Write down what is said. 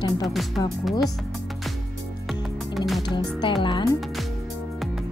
Dan bagus-bagus. Ini model setelan.